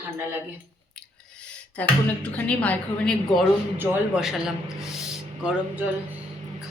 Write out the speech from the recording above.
ঠান্ডা লাগে। তো এখন একটুখানি মাইক্রোওভেনে গরম জল বসালাম, গরম জল।